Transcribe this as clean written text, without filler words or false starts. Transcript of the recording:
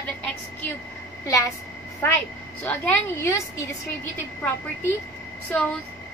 7x cubed plus 5. So again, use the distributive property. So